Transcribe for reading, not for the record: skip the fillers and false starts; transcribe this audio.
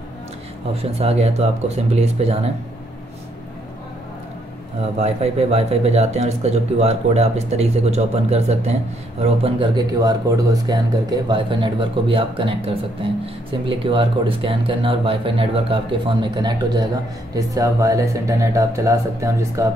Option आ गया तो आपको सिंपली इस पर जाना है, वाईफाई पे जाते हैं और इसका जो QR code है आप इस तरीके से कुछ ओपन कर सकते हैं और ओपन करके QR code को स्कैन करके वाईफाई नेटवर्क को भी आप कनेक्ट कर सकते हैं। Simply QR code scan करना और वाईफाई नेटवर्क आपके फ़ोन में कनेक्ट हो जाएगा, जिससे आप वायरलेस इंटरनेट आप चला सकते हैं और जिसका आप।